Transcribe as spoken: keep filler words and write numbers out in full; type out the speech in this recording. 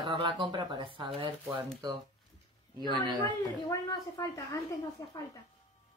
Cerrar la compra para saber cuánto iban a No, igual, gastar. Igual no hace falta, antes no hacía falta.